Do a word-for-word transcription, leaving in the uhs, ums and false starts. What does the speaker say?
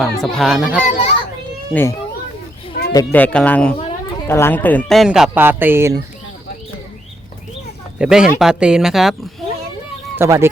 ฝั่งสะพานนะครับ นี่ เด็กๆกำลังกำลังตื่นเต้นกับปลาตีน เดี๋ยวไปเห็นปลาตีนไหมครับ สวัสดี